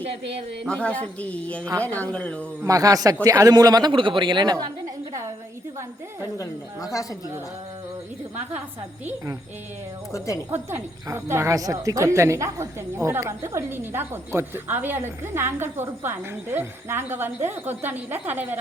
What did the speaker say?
மகாசக்தி அதில் நாங்கள் மகாசக்தி அது மூலமாக தான் கொடுக்க போறீங்களா என்ன? வந்து எங்கட இது வந்து பெண்கள் மகாசக்தி கூட. இது மகாசக்தி கொத்தணி. கொத்தணி. மகாசக்தி கொத்தணி. வெள்ளி நிலா கொத்தணி. எங்கட வந்து வெள்ளி நிலா கொத்து. கொத்து. அவைகளுக்கு நாங்கள் பொறுப்பா நின்று நாங்க வந்து கொத்தணியில தலைவர்.